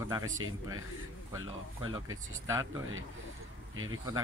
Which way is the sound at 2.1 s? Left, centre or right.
Centre.